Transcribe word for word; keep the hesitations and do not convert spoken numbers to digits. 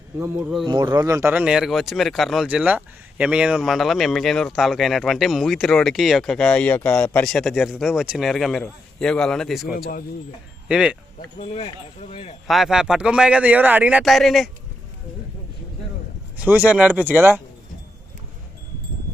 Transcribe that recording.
ఇంకా మూడు రోజులు. మూడు రోజులు ఉంటారు. నేరుగా వచ్చి మీరు కర్నూలు జిల్లా ఎమ్మిగనూరు మండలం ఎమ్మిగనూరు తాలూకా అయినటువంటి ముగితి రోడ్డుకి ఈ యొక్క ఈ యొక్క పరిస్థితి జరుగుతుంది. వచ్చి నేరుగా మీరు ఏ కావాలన్నా తీసుకోవచ్చు. ఇవి ఫైవ్ ఫైవ్ పట్టుకోమాయి కదా, ఎవరు అడిగినట్లయిరండి, చూసారు నడిపించు కదా.